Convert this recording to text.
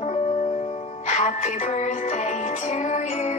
Happy birthday to you.